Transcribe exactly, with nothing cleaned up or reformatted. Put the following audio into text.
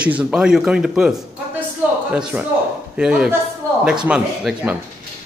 She's in, oh, you're going to Perth. Cottesloe, That's right. Yeah, yeah. Cottesloe. Next month, next month.